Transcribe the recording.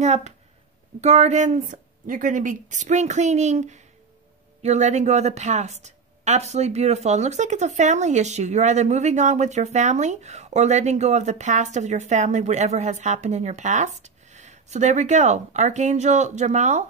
Up gardens. You're going to be spring cleaning. You're letting go of the past. Absolutely beautiful. And it looks like it's a family issue. You're either moving on with your family or letting go of the past of your family, whatever has happened in your past. So there we go. Archangel Jeremiel.